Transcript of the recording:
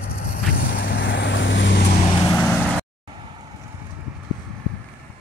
(no speech)